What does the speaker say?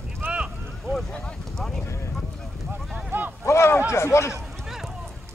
Пробвай, момче, можеш!